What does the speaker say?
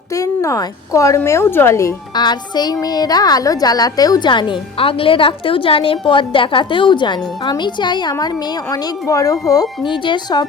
নয়, কর্মেও জ্বলে। আর সেই মেয়েরা আলো জ্বালাতেও জানে, আগলে রাখতেও জানে, পথ দেখাতেও জানে। আমি চাই আমার মেয়ে অনেক বড় হোক, নিজের সব।